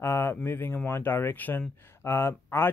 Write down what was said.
moving in one direction. I